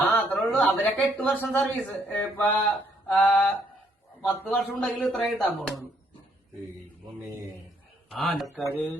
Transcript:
അത്രേ ഉള്ളൂ. അവരൊക്കെ 8 വർഷം സർവീസ്. ഇപ്പൊ 10 വർഷം ഉണ്ടെങ്കിൽ ഇത്ര കിട്ടാൻ പോണുള്ളൂ. ദൈവമേ. ആ ആൾക്കാര്.